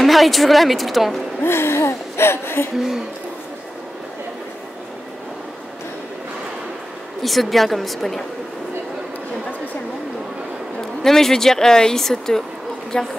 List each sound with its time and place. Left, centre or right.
0.0 s a woman's voice: centre
1.4 s gasp: left
7.2 s a woman's voice: centre
11.0 s speech: centre